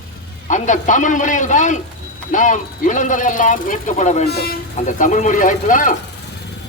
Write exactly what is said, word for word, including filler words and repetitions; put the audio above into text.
அந்த தமிழ் மொழியில் தான் நாம் இழந்ததெல்லாம் மீட்கப்பட வேண்டும். அந்த தமிழ் மொழியை வைத்துதான்.